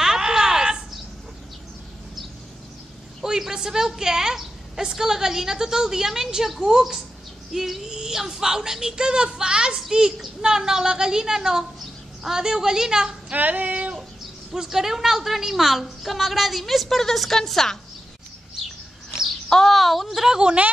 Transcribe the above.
Ui, però sabeu què? És que la gallina tot el dia menja cucs i em fa una mica de fàstic. No, no, la gallina no. Adéu, gallina. Adéu. Buscaré un altre animal que m'agradi més per descansar. Oh, un dragonet!